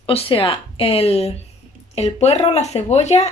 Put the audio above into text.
O sea, el puerro, la cebolla.